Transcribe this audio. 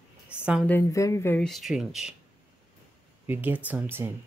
Sounding very, very strange. You get something.